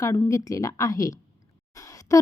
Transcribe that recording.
काढून घेतलेला आहे. तर.